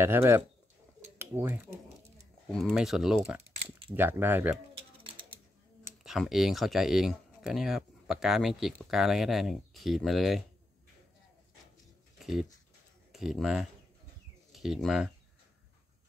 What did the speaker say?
แต่ถ้าแบบ อุ้ย ไม่สนโลกอ่ะ อยากได้แบบ ทำเองเข้าใจเอง ก็นี่ครับปากกาเมจิกปากกาอะไรก็ได้นะขีดมาเลย ขีด ขีดมา ขีดมา